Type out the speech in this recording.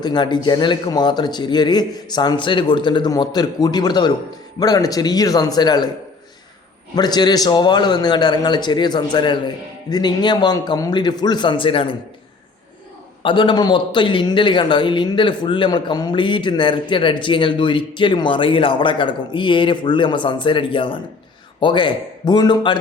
കാട്ടി ജനലക്ക് മാത്രം ചെറിയൊരു സൺസൈഡ് കൊടുത്തിട്ടുണ്ട്. ഇത് മൊത്തം ഒരു കൂട്ടിപ്പിടുത്തം വരും. ഇവിടെ കണ്ട് ചെറിയൊരു സൺസൈഡാണ്. ഇവിടെ ചെറിയ ഷോവാൾ വന്ന് കണ്ട് ഇറങ്ങാനുള്ള ചെറിയ സൺസൈഡാണ്. ഇതിന് ഇങ്ങനെ പോകാൻ കംപ്ലീറ്റ് ഫുൾ സൺസൈഡാണ്. അതുകൊണ്ട് നമ്മൾ മൊത്തം ഈ ലിൻഡൽ കണ്ടോ, ഈ ലിൻഡൽ ഫുള്ള് നമ്മൾ കംപ്ലീറ്റ് നിരത്തിയായിട്ട് അടിച്ചു കഴിഞ്ഞാൽ ഇത് ഒരിക്കലും മറയില്ല, അവിടെ കിടക്കും. ഈ ഏരിയ ഫുള്ള് നമ്മൾ സൺസൈഡ് അടിക്കാനുള്ളതാണ്. ഓക്കെ, വീണ്ടും അടുത്ത.